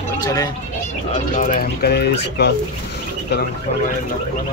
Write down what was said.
चलें, अल्लाह रहम करे, इसका करम फरमाए अल्लाह।